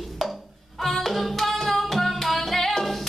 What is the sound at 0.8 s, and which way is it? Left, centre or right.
Music, centre.